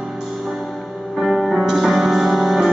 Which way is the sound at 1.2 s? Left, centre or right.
Centre.